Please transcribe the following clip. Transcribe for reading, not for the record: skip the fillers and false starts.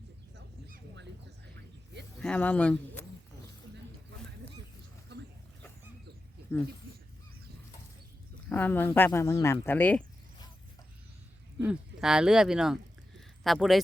หามาเมือง พามาเมืองพามาเมืองน้ำทะเล ท่าเรือพี่น้อง ถ้าผู้ใด